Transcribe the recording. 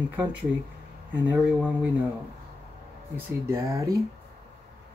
Country and everyone we know. You see Daddy.